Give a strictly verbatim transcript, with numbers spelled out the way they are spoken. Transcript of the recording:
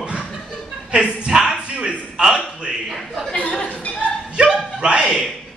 His tattoo is ugly. You're right.